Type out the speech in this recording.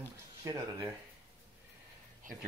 Shit out of there. If